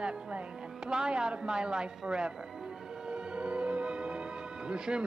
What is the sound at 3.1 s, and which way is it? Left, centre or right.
Music, right.